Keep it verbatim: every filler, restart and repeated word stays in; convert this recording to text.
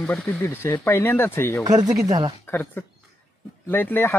शंभर ते दीडशे हे पहिल्यांदाच आहे एवढं. खर्च किती झाला? खर्च लईत लई.